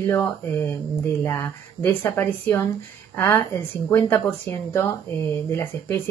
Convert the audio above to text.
De la desaparición a el 50% de las especies.